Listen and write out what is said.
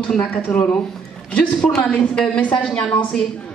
Tuna katorono. Juste pour na message ɲa lancer.